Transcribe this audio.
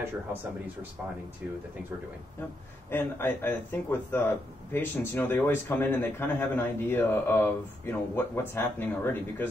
Measure how somebody's responding to the things we're doing. Yep. And I think with patients, you know, they always come in and they kind of have an idea of, you know, what's happening already, because